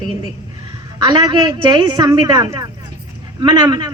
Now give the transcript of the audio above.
జరిగింది. అలాగే జై సంవిధాన్ మనం.